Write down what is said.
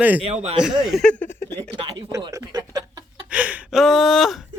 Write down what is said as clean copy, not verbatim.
เลย แอวบาดเลย เหล็กหลายโพด เออ